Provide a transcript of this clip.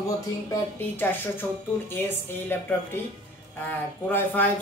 ThinkPad T470s এই ল্যাপটপটি Core i5।